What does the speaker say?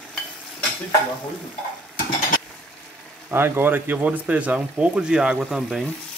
Agora aqui eu vou despejar um pouco de água também.